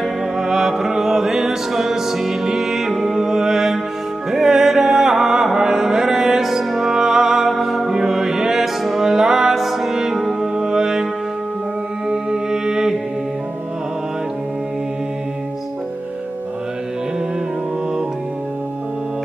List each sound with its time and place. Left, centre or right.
0.4 s music: centre
3.2 s music: centre
6.9 s music: centre
9.9 s music: centre
12.1 s music: centre